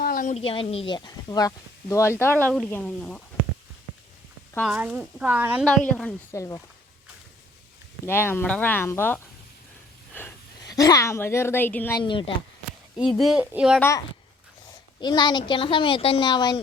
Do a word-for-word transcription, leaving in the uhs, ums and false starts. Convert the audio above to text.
വെള്ളം കുടിക്കാൻ പറ്റുന്നില്ല. ഇതുപോലത്തെ വെള്ളം കുടിക്കാൻ പറ്റുന്നുള്ളൂ. കാണ കാണണ്ടാവില്ല ഫ്രണ്ട്സ് ചിലപ്പോൾ. ഇതേ നമ്മുടെ റാമ്പോ റാമ്പോ ചെറുതായിട്ട് നനഞ്ഞുട്ടാ. ഇത് ഇവിടെ ഈ നനയ്ക്കണ സമയത്ത് തന്നെ അവൻ.